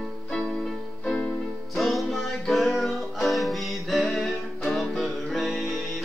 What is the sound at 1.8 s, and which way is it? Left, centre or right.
Music, centre.